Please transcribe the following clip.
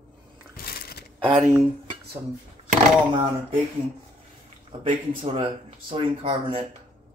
Adding some small amount of baking soda, sodium carbonate.